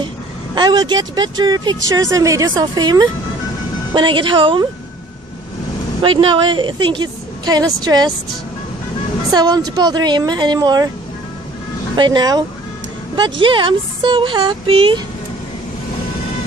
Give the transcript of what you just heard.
I will get better pictures and videos of him when I get home. Right now I think he's kind of stressed, so I won't bother him anymore right now. But yeah, I'm so happy.